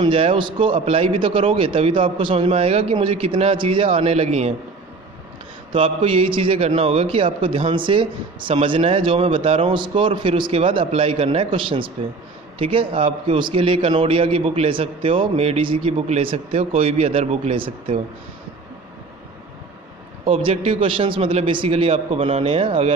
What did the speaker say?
समझाया उसको अप्लाई भी तो करोगे, तभी तो आपको समझ में आएगा कि मुझे कितना चीज़ें आने लगी हैं। तो आपको यही चीज़ें करना होगा कि आपको ध्यान से समझना है जो मैं बता रहा हूँ उसको, और फिर उसके बाद अप्लाई करना है क्वेश्चंस पे। ठीक है, आपके उसके लिए कनोडिया की बुक ले सकते हो, मेडिजी की बुक ले सकते हो, कोई भी अदर बुक ले सकते हो। ऑब्जेक्टिव क्वेश्चंस मतलब बेसिकली आपको बनाने हैं। अगर